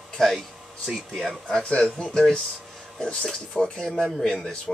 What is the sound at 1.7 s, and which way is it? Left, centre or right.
Speech, left.